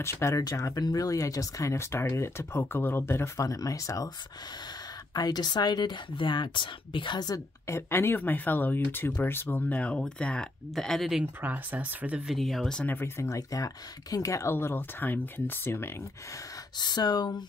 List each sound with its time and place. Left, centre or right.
0.0 s speech: left
0.4 s speech: left
3.3 s speech: left
5.1 s speech: left
7.1 s speech: left
7.6 s speech: left; by 10.5 s centre
10.7 s speech: centre
11.4 s speech: right
12.3 s speech: centre
12.8 s speech: left
13.2 s speech: left
14.5 s speech: left
16.7 s speech: left